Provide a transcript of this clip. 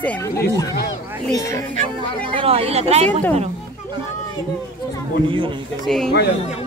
Listo. Pero ahí la trae, pues, pero. Sí.